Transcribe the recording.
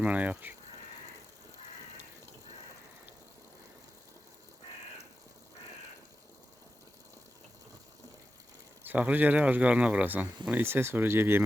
Mənə yaxşı. Çaxırı gərək ac qarnına vurasan. Bunu içək, sonra gedib yemək.